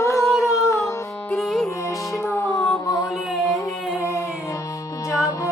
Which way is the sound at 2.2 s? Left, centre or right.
Left.